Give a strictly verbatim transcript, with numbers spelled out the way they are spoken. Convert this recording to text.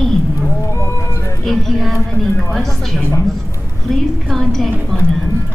If you have any questions, please contact one of